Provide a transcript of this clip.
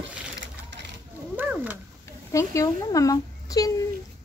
Mama. Thank you. No, mama. Chin.